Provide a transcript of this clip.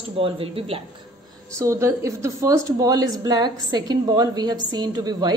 Ball will be black. So if the first ball is black, second ball we have seen to be white.